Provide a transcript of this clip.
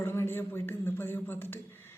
உடனடியாக போயிட்டு இந்த பதிவை பார்த்துட்டு.